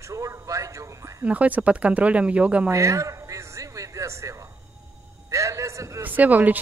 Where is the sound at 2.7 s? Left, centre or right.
Right.